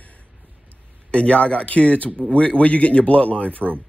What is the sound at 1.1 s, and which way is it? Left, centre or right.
Speech, left.